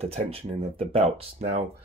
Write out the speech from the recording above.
the tensioning of the belts. Now,